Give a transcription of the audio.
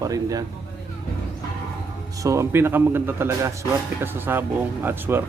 Pa rin yan. So, ang pinakamaganda talaga, swerte ka sa sabong at swerte.